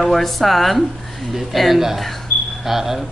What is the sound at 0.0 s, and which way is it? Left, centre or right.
A man's voice, centre.